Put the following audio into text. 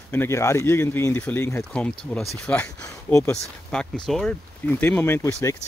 Wenn er gerade irgendwie in die Verlegenheit kommt oder sich fragt, ob er es packen soll, in dem Moment, wo ich es wegziehe,